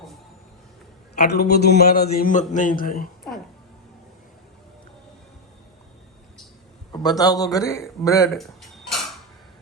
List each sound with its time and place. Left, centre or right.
1.2 s a man's voice: left
6.9 s a man's voice: centre